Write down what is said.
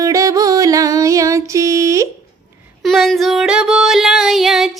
बोलायाची, मंजूळ बोलायाची.